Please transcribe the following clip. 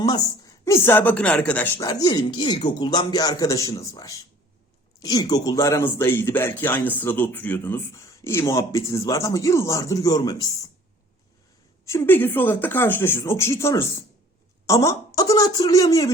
Olmaz. Misal bakın arkadaşlar, diyelim ki ilkokuldan bir arkadaşınız var. İlkokulda aranızda iyiydi, belki aynı sırada oturuyordunuz. İyi muhabbetiniz vardı ama yıllardır görmemişsin. Şimdi bir gün sokakta karşılaşıyorsun. O kişiyi tanırsın. Ama adını hatırlayamayabilirsin.